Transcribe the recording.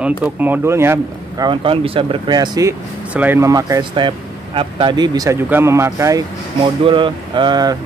Untuk modulnya kawan-kawan bisa berkreasi, selain memakai step up tadi bisa juga memakai modul.